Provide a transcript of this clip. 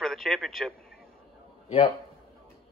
For the championship. Yep.